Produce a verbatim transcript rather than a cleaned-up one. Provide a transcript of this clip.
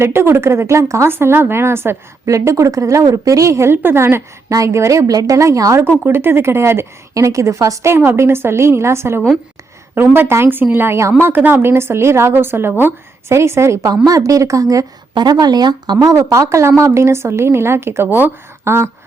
Blood கொடுக்கறதுக்கெல்லாம் காசெல்லாம் வேணாம் sir. Blood கொடுக்கறதுலாம் ஒரு பெரிய ஹெல்ப் தானே. நான் இதுவரையும் பிளட்டெல்லாம் யாருக்கும் கொடுத்தது கிடையாது. எனக்கு இது ஃபர்ஸ்ட் டைம் அப்படின்னு சொல்லி நிலா சொல்லவும், ரொம்ப thanks நிலா, என் அம்மாவுக்கு தான் அப்படின்னு சொல்லி ராகவ் சொல்லவும், சரி சார், இப்போ அம்மா எப்படி இருக்காங்க, பரவாயில்லையா, அம்மாவை பார்க்கலாமா அப்படின்னு சொல்லி நிலா கேட்கவும், ஆ.